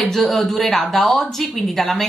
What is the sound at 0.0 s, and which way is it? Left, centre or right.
A woman's voice, centre.